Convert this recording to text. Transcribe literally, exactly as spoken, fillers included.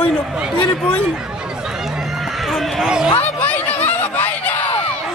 Viene Poino. ¡Vamos, Poino! ¡Vamos, Poino!